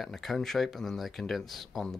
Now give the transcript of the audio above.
In a cone shape, and then they condense on the